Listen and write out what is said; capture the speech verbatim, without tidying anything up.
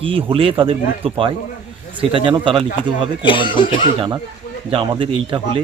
কি হলে তাদের গুরুত্ব পায়, সেটা যেন তারা লিখিতভাবে কুমারগঞ্জ পঞ্চায়েতে জানাক যে আমাদের এইটা হলে।